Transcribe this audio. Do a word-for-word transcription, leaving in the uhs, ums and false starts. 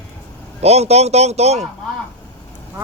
ตรงตรงตรงตรง มา